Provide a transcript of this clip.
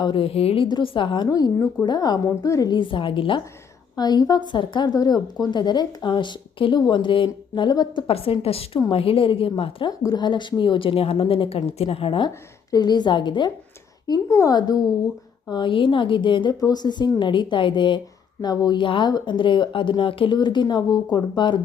ಅವರು ಹೇಳಿದರೂ ಸಹ ಇನ್ನೂ ಕೂಡ ಅಮೌಂಟು ರಿಲೀಸ್ ಆಗಿಲ್ಲ. ಇವಾಗ ಸರ್ಕಾರದವರೇ ಒಪ್ಕೊತಾ ಇದ್ದಾರೆ, ಕೆಲವು ಅಂದರೆ 40%ಅಷ್ಟು ಮಹಿಳೆಯರಿಗೆ ಮಾತ್ರ ಗೃಹಲಕ್ಷ್ಮಿ ಯೋಜನೆ 11ನೇ ಕಂತಿನ ಹಣ ರಿಲೀಸ್ ಆಗಿದೆ. ಇನ್ನೂ ಅದು ಏನಾಗಿದೆ ಅಂದರೆ ಪ್ರೋಸೆಸಿಂಗ್ ನಡೀತಾ ಇದೆ. ನಾವು ಯಾವ ಅಂದರೆ ಅದನ್ನು ಕೆಲವ್ರಿಗೆ ನಾವು ಕೊಡಬಾರ್ದು.